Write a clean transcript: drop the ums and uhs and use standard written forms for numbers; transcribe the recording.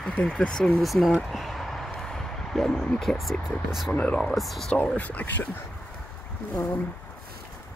I think this one was not, yeah, no, you can't see through this one at all. It's just all reflection.